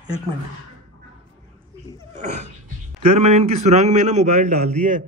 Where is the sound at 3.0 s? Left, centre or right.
Right.